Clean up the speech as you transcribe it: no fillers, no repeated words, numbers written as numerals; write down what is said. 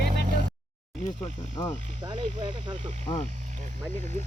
మీ ఇష్టం వచ్చిన. చాలా అయిపోయాక సరసం. మళ్ళీ.